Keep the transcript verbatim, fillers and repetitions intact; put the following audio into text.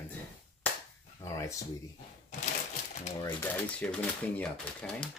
All right, sweetie. All right, Daddy's here. We're gonna clean you up, okay?